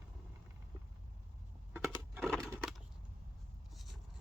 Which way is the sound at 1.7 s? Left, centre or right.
Centre.